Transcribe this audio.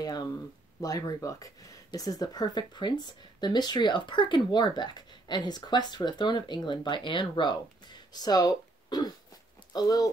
Library book. This is The Perfect Prince, The Mystery of Perkin Warbeck and His Quest for the Throne of England by Ann Rowe. So, a little